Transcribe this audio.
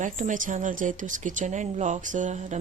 Back to my channel Jaithu's Kitchen and Vlogs.